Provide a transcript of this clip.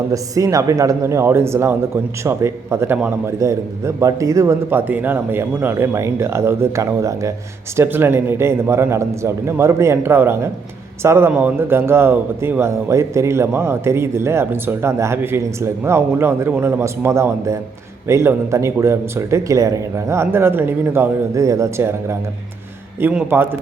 அந்த சீன் அப்படி நடந்தோடனே ஆடியன்ஸ் எல்லாம் வந்து கொஞ்சம் அப்படியே பதட்டமான மாதிரி தான் இருந்தது. பட் இது வந்து பார்த்தீங்கன்னா நம்ம யமுனாவுடைய மைண்டு, அதாவது கனவு தாங்க. ஸ்டெப்ஸில் நின்றுட்டே இந்த மாதிரி நடந்துச்சு அப்படின்னு மறுபடியும் என்ட்ரு ஆகுறாங்க. சாரதாம்மா வந்து கங்காவை பற்றி வயிறு தெரியலம்மா, தெரியுதில்லை அப்படின்னு சொல்லிட்டு அந்த ஹாப்பி ஃபீலிங்ஸில் இருக்கும்போது அவங்க உள்ளே வந்துட்டு ஒன்றும் இல்லைம்மா, சும்மா தான் வந்தேன், வெயிலில் வந்து தண்ணி கொடு அப்படின்னு சொல்லிட்டு கீழே இறங்கிடுறாங்க. அந்த நேரத்தில் நிவினும் காவேரி வந்து ஏதாச்சும் இறங்குறாங்க. இவங்க பார்த்துட்டு.